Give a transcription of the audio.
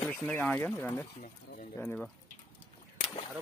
Sini yang agen, ian de. Ia nibo.